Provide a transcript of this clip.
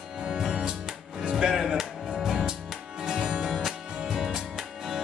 It is better than that.